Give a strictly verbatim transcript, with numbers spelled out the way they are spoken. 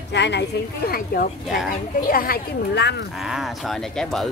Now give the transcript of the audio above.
Xoài này thì ký hai chục, xoài này ký hai ký mười lăm. À, xoài này trái bự.